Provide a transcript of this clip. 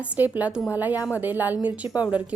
स्टेपला तुम्हाला यामध्ये लाल मिरची पावडर.